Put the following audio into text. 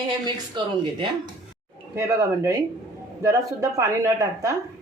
हे मिक्स करून घेते. हे बघा मंडळी, जरासुद्धा पाणी न टाकता.